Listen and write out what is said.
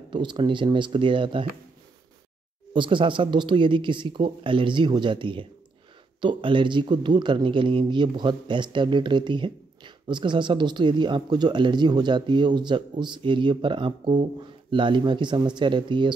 तो उस कंडीशन में इसको दिया जाता है। उसके साथ साथ दोस्तों यदि किसी को एलर्जी हो जाती है तो एलर्जी को दूर करने के लिए भी ये बहुत बेस्ट टैबलेट रहती है। उसके साथ साथ दोस्तों यदि आपको जो एलर्जी हो जाती है उस एरिया पर आपको लालिमा की समस्या रहती है,